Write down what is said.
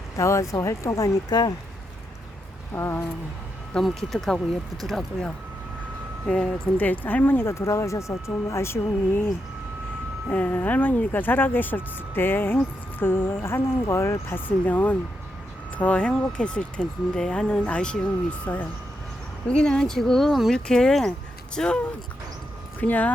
나와서 활동하니까 너무 기특하고 예쁘더라고요. 예, 근데 할머니가 돌아가셔서 좀 아쉬움이, 예, 할머니가 살아계셨을 때 하는 걸 봤으면 더 행복했을 텐데 하는 아쉬움이 있어요. 여기는 지금 이렇게 쭉 그냥.